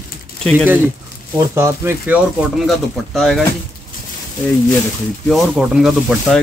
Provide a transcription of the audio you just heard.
ठीक है जी। और साथ में प्योर कॉटन का दुपट्टा आएगा जी। ये देखो जी, प्योर कॉटन का दुपट्टा।